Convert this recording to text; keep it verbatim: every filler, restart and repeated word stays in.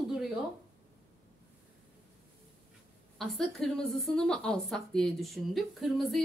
Duruyor. Aslında kırmızısını mı alsak diye düşündük. Kırmızıyı.